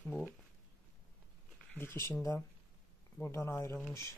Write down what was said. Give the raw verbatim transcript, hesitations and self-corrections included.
Bu dikişinden buradan ayrılmış.